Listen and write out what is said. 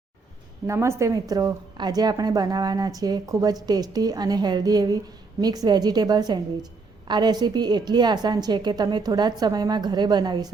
નમસ્તે મિત્રો, આજે આપણે બનાવવાના છીએ ખૂબ જ ટેસ્ટી અને હેલ્ધી એવી mix vegetable sandwich. આ રેસીપી એટલી આસાન છે કે તમે થોડા જ સમયમાં ઘરે બનાવી શકો.